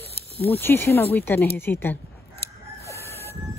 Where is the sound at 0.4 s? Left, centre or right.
Centre.